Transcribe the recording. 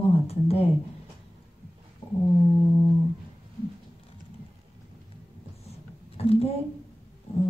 것 같은데, 근데.